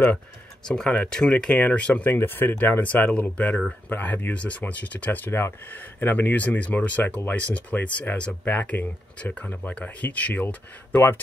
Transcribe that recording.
Some kind of tuna can or something to fit it down inside a little better, but I have used this once just to test it out. And I've been using these motorcycle license plates as a backing to kind of like a heat shield, though I've